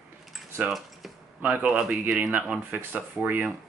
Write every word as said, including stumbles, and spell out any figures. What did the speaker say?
So, Michael, I'll be getting that one fixed up for you.